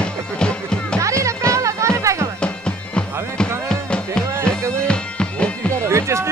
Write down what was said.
Дали le pravo gore begale? Абе, кане? Чакай, бе. Вече.